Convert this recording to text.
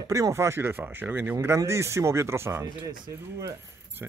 Primo facile facile, quindi un grandissimo Pietrosanto. 6-3, 6-2. Sì.